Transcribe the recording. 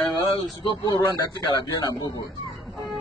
Sikoyo mpo Rwanda atikala bien na mboka.